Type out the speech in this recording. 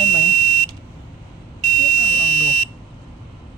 ไหม ลองดู